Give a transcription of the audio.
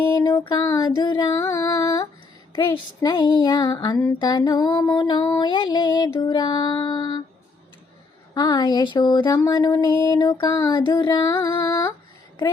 నేను కాదురా కృష్ణయ్య అంత నోము నోయలేదురా. ఆ యశోదమ్మను నేను కాదురా.